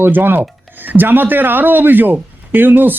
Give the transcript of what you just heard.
জনক। জামাতের আরও অভিযোগ, ইউনূস।